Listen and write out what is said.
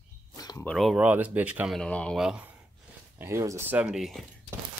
But overall, this bitch coming along well. And here was a 70.